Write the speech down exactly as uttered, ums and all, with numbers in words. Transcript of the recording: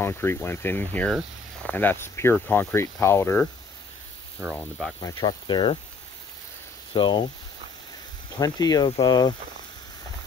Concrete went in here, and that's pure concrete powder. They're all in the back of my truck there. So plenty of uh,